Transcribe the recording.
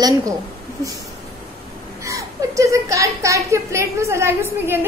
को अच्छे से काट काट के प्लेट में सजा के उसमें गेंदे।